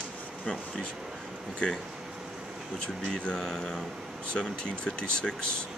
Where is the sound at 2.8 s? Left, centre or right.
Centre.